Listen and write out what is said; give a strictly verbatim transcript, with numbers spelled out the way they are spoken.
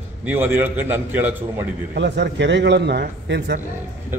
ನೀವು ಅದು ಹೇಳ್ಕೊಂಡು ನಾನು ಕೇಳಕ್ಕೆ ಶುರು ಮಾಡಿದ್ದೀರಿ. ಅಲ್ಲ ಸರ್, ಕೆರೆಗಳನ್ನು ಏನು ಸರ್?